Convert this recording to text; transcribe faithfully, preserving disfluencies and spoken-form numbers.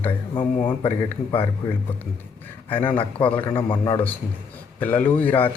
మమ్మో అని పరిగెట్టుకుని పారిపోయి వెళ్ళిపోతుంది. అయినా నక్క వదలకుండా మర్నాడు వస్తుంది. పిల్లలు, ఈ రాత్రి.